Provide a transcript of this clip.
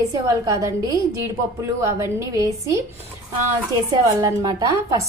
వేసేవాళ్ళు కాదండి, జీడిపప్పులు అవన్నీ వేసి చేసేవాళ్ళు అనమాట. ఫస్ట్.